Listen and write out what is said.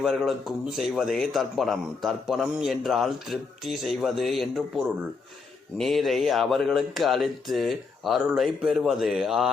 தேவர்களுக்கும் செய்வதே தர்ப்பணம். தர்ப்பணம் என்றால் திருப்தி செய்வது என்று பொருள். நீரை அவர்களுக்கு அளித்து அருளை பெறுவது.